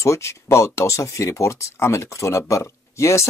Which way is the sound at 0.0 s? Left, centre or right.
Left.